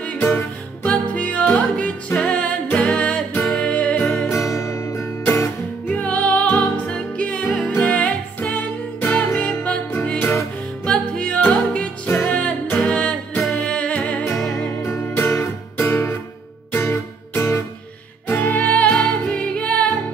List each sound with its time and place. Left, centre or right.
0.0 s music: centre
4.3 s music: left
5.9 s music: centre
6.4 s music: left
6.8 s music: centre
10.9 s music: centre
12.9 s music: centre
13.4 s music: centre
13.7 s music: centre
14.3 s music: left
18.3 s music: left